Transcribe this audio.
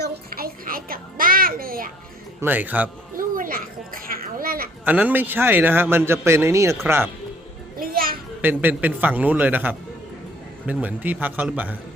ลงคล้ายๆกับบ้านเลยอ่ะ ไหนครับ นู่นน่ะขาวๆนั่นน่ะ อันนั้นไม่ใช่นะฮะ มันจะเป็นไอ้นี่นะครับ เรือ เป็นฝั่งนู้นเลยนะครับ เป็นเหมือนที่พักเขาหรือเปล่าฮะ